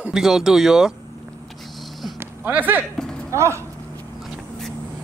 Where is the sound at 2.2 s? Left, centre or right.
Right.